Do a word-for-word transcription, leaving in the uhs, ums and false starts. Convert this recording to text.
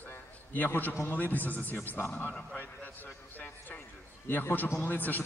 І я хочу помолитися за ці обставини. I want to pray that that circumstance changes. Я хочу помолитися, щоб